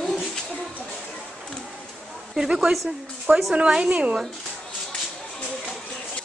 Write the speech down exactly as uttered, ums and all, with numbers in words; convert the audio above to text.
फिर भी कोई कोई सुनवाई नहीं हुआ।